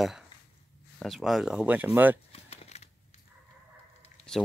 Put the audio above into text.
That's why there's a whole bunch of mud. It's a